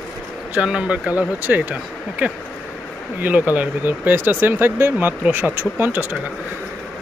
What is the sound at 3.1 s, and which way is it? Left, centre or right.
Speech, right.